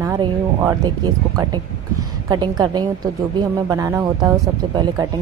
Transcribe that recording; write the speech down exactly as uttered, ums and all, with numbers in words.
रही हूँ और देखिए इसको कटिंग कटिंग कर रही हूँ। तो जो भी हमें बनाना होता है वो सबसे पहले कटिंग।